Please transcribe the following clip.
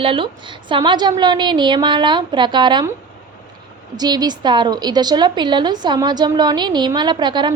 పిల్లలు సమాజంలోని నియమాల ప్రకారం జీవిస్తారు. ఈ దశలో పిల్లలు సమాజంలోని నియమాల ప్రకారం.